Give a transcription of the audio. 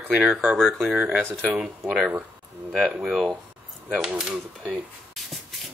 Cleaner, carburetor cleaner, acetone, whatever. And that will remove the paint.